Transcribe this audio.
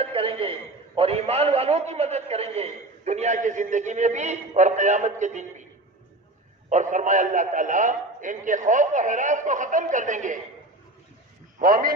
करेंगे और ईमान वालों की मदद करेंगे दुनिया की जिंदगी में भी और क़यामत के दिन भी। और फरमाया अल्लाह ताला इनके खौफ और हिरास को खत्म कर देंगे। मोमिन।